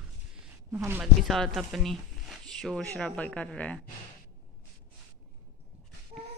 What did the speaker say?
मोहम्मद भी साथ अपनी शोर शराबा कर रहा है।